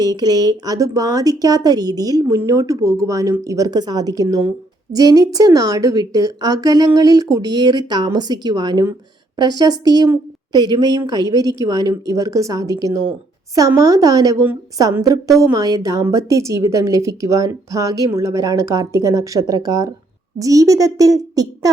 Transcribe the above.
മേഖലയെ അത് ബാധിക്കാത്ത രീതിയിൽ മുന്നോട്ടു പോകുവാനും ഇവർക്ക് സാധിക്കുന്നു. ജനിച്ച നാടുവിട്ട് അകലങ്ങളിൽ കുടിയേറി താമസിക്കുവാനും പ്രശസ്തിയും പെരുമയും കൈവരിക്കുവാനും ഇവർക്ക് സാധിക്കുന്നു. സമാധാനവും സംതൃപ്തവുമായ ദാമ്പത്യ ജീവിതം ലഭിക്കുവാൻ ഭാഗ്യമുള്ളവരാണ് കാർത്തിക നക്ഷത്രക്കാർ. ജീവിതത്തിൽ തിക്ത